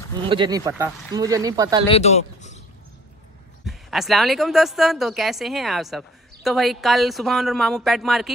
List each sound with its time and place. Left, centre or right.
0.1 s speech: centre
1.9 s speech: centre
3.6 s a woman's voice: centre